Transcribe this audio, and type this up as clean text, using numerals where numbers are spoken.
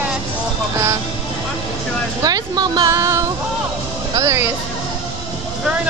Where's Momo? Oh, there he is. Very.